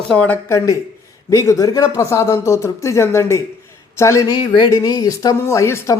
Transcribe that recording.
అడక్కండి. మీకు దొరికిన ప్రసాదంతో తృప్తి చెందండి. చలిని వేడిని, ఇష్టము అయిష్టము.